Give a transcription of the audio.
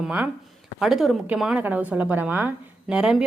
அடுத்து ஒரு முக்கியமான கனவு சொல்ல போகிறோமா. நிரம்பி.